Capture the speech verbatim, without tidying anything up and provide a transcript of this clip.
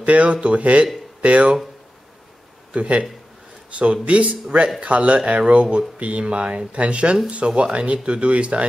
Tail to head, tail to head. So this red color arrow would be my tension. So what I need to do is that I